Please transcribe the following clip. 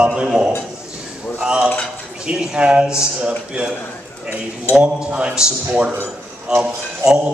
Probably won't. He has been a longtime supporter of all